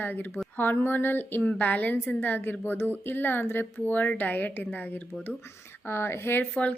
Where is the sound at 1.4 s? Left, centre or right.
Left.